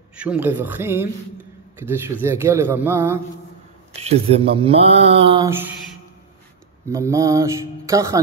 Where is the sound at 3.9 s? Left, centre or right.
Right.